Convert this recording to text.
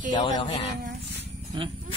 เดี๋ยวให้หา